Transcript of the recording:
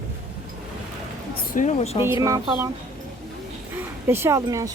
Suyunu boşaltıyorlar. Değirmen falan. 5'e aldım yani.